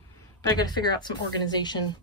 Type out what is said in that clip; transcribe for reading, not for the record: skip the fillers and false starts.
But I gotta figure out some organization.